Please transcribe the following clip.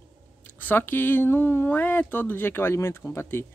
Só que não é todo dia que eu alimento com patê.